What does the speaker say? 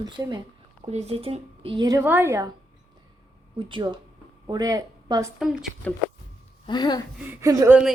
Söyleme. Klozetin yeri var ya. Ucu. Oraya bastım çıktım. Onu.